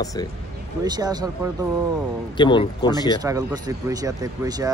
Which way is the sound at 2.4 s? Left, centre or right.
Centre.